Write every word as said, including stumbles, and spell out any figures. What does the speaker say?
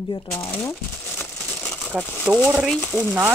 Убираю. Который у нас.